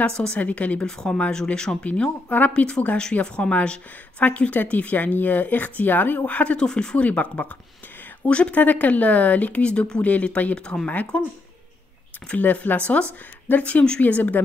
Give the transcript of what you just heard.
La sauce هذيك اللي بال fromage و les champignons، ربيت فوقها شوية fromage facultatif يعني اختياري، وحطيته في ال four يبقبق. وجبت هذاك les cuisses de poulet اللي طيبتهم معاكم في la sauce، درت فيهم شوية زبدة.